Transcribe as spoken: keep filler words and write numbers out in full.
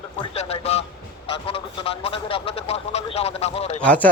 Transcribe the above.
পরিচয় নাই বা কোনো কিছু না। আমি মনে করি আপনাদের পার্সোনাল বিষয় আমাদের না বলাটাই ভালো। আচ্ছা।